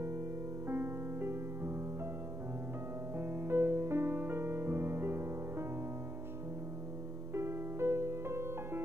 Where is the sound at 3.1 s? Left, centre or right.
Right.